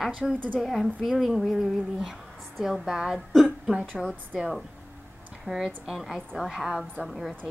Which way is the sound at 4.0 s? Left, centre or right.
Centre.